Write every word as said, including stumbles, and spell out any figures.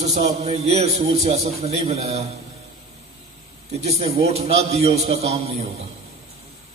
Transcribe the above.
साहब ने ये असूल सियासत में नहीं बनाया कि जिसने वोट ना दिए उसका काम नहीं होगा।